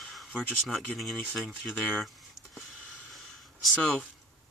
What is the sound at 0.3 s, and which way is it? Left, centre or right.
Speech, centre.